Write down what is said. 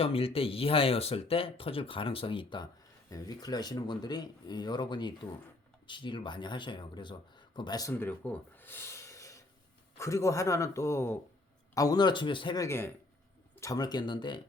1.1대 이하였을 때 터질 가능성이 있다. 예, 위클리 하시는 분들이 여러분이 또 질의를 많이 하셔요. 그래서 그 말씀드렸고, 그리고 하나는 또 오늘 아침에 새벽에 잠을 깼는데.